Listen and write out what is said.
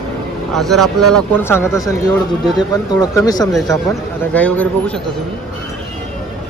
आज जर आपल्याला कोण सांगत असेल की एवढं दूध देते, पण थोडं कमी समजायचं आपण. आता गाई वगैरे बघू शकता तुम्ही.